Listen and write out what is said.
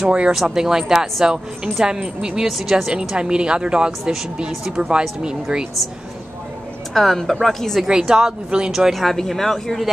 Or something like that. So anytime, we would suggest anytime meeting other dogs, there should be supervised meet and greets. But Rocky's a great dog. We've really enjoyed having him out here today.